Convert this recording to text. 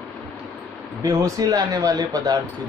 बेहोशी लाने वाले पदार्थ की।